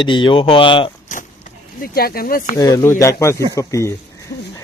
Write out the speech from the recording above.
ดีอยู่เพราะว่า รู้จักกันว่า10 เออรู้จักมา10 กว่าปี